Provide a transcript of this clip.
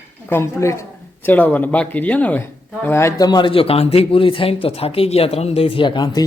Complete ચડાવવાના બાકી રહ્યા ને હવે. હવે આજ તમારે જો કાંધી પૂરી થાય ને તો થાકી ગયા, 3 દિવસ થયા કાંધી.